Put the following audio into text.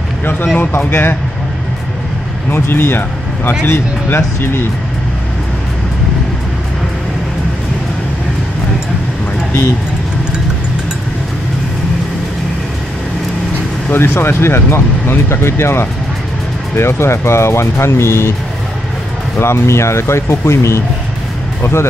You also no tauge, no chili ah. Chili, less chili. My tea. So this shop actually has not only char kway teow lah. They also have wonton mee, lam mee, they call it fukui mee. Also.